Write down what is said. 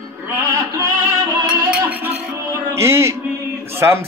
И сам.